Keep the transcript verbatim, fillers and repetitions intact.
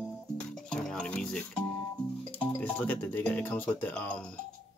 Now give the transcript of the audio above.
Turn down the music. Just look at the, they got, it comes with the um.